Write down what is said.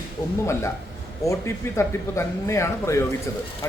ഒന്നുമല്ല, OTP തട്ടിപ്പ് തന്നെയാണ് പ്രയോഗിച്ചത്.